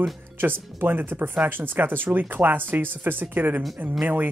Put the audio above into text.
Just blended to perfection. It's got this really classy, sophisticated, and manly